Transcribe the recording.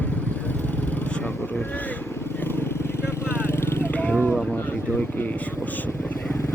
সাগরের ঢেউ আমার হৃদয়কে স্পর্শ করে।